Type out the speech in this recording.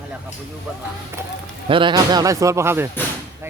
แล้วครับผู้อยู่เบื้องหลัง เฮ็ดไรครับแถวไล่สวดป่ะครับนี่